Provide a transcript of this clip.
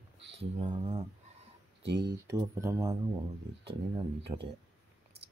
ဒီမှာကဒီသူကပထမဆုံးပေါ့နော်ဒီတနင်္လာနေ့ထွက်တဲ့။